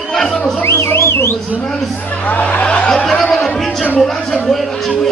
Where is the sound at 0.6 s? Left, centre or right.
Left.